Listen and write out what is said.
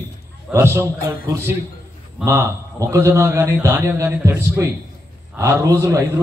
వర్షం కురిసి మా మొక్కజొన్న కానీ ధాన్యం కానీ తడిసిపోయి 6 రోజులు 5.